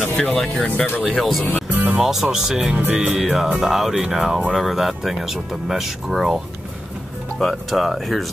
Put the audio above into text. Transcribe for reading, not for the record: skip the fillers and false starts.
I feel like you're in Beverly Hills. I'm also seeing the Audi now, whatever that thing is with the mesh grill. But here's